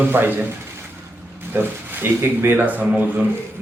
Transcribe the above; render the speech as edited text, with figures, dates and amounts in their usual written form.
पाहिजे. तर एक एक बेल असा मोजून.